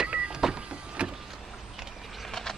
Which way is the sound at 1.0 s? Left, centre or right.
Right.